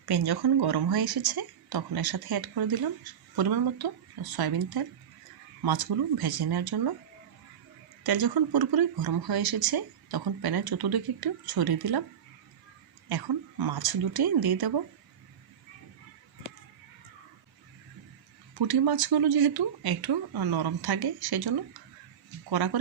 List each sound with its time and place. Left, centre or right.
0.0 s a woman's voice: right
8.0 s a woman's voice: right
13.1 s speech: right
18.5 s speech: right